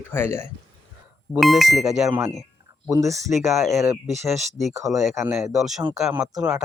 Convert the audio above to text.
হয়ে যায়। Bundesliga, Germany. Bundesliga এর বিশেষ দিক হলো এখানে দল সংখ্যা মাত্র।